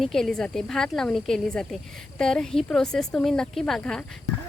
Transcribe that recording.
केली जाते, भात लावणी केली जाते. तर ही प्रोसेस तुम्ही नक्की बघा.